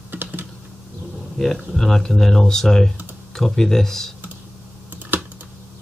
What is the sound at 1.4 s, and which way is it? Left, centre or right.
Speech, centre.